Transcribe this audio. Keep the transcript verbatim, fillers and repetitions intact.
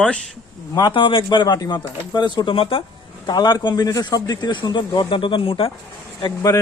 বয়স মাথা হবে একবারে বাটি মাথা, একবারে ছোট মাথা, কালার কম্বিনেশন সব দিক থেকে সুন্দর, গরদান টরদান মোটা একবারে।